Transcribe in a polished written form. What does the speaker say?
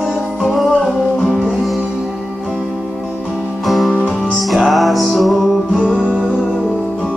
Beautiful day. The sky's so blue.